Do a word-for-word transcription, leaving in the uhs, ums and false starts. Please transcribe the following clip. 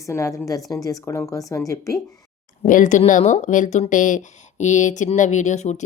విశ్వనాథుని దర్శనం చేసుకోవడం కోసం అని చెప్పి వెళ్తున్నాము. వెళ్తుంటే ఈ చిన్న వీడియో షూట్.